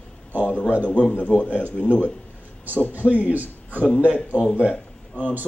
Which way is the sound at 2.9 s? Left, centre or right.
Right.